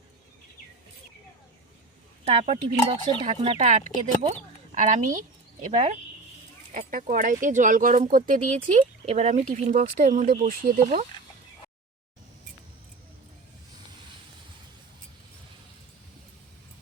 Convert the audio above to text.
তারপর টিফিন বক্সের ঢাকনাটা আটকে দেব। আর আমি এবার একটা কড়াইতে জল গরম করতে দিয়েছি। এবার আমি টিফিন বক্সটা এর মধ্যে বসিয়ে দেব।